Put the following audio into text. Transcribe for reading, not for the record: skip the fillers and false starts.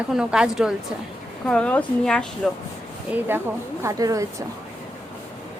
এখনও কাজ চলছে, খবরের কাগজ নিয়ে আসলো। এই দেখো খাটে রয়েছে।